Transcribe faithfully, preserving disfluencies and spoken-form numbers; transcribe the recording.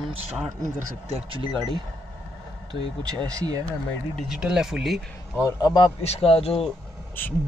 हम स्टार्ट नहीं कर सकते एक्चुअली गाड़ी। तो ये कुछ ऐसी है, M I D digital है फुली। और अब आप इसका जो।